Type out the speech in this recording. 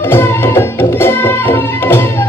(no speech)